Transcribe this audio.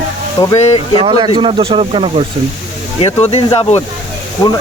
তবে তাহলে একজনের দোষারোপ কেন করছেন? এতদিন যাবৎ কোন